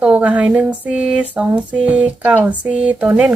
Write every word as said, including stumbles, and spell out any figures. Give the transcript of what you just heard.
โตก็ให้หนึ่งสี่สองสี่เก้าสี่ตัวเน้น